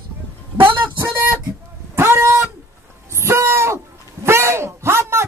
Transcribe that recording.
Balıkçılık, tarım, su ve ham